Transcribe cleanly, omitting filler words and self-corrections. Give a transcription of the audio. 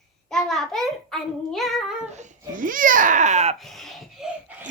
여러분 안녕. 이야!